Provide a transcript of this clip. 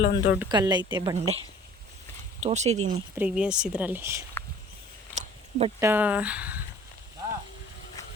ಒಂದು ದೊಡ್ಡ ಕಲ್ಲೈತೆ, ಬಂಡೆ. ತೋರಿಸಿದ್ದೀನಿ ಪ್ರೀವಿಯಸ್ ಇದರಲ್ಲಿ. ಬಟ್.